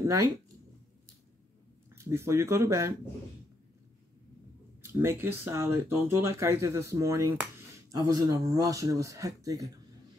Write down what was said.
Night, before you go to bed, make your salad. Don't do like I did this morning. I was in a rush and it was hectic.